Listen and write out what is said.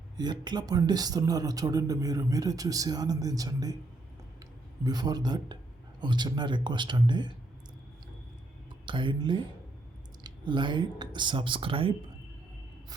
ఎట్లా పండిస్తున్నారో చూడండి, మీరే చూసి ఆనందించండి. బిఫోర్ that ఒక చిన్న రిక్వెస్ట్ అండి, kindly like, subscribe.